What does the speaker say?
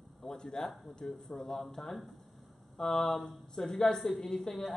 I went through that, went through it for a long time. So if you guys think anything